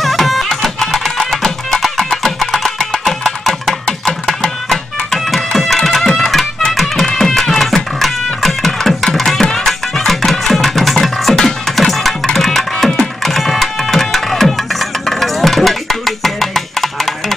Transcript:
துடி துடிக்கலை.